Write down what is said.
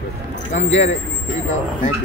Come get it. Here you go. Thank you.